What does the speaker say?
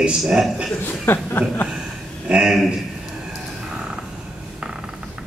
That. And.